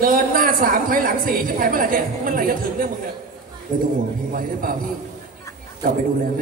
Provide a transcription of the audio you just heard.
เดินหน้าสามถอยหลังสี่จะไปเมื่อไหร่จะถึงเนี่ยมึงเนี่ย ไม่ต้องห่วงพี่ ไหวหรือเปล่าพี่ กลับไปดูแลแม่